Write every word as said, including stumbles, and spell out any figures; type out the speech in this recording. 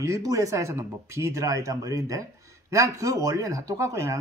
일부 회사에서는 뭐 비드라이다 뭐 이런데 그냥 그 원리는 다 똑같고 그냥.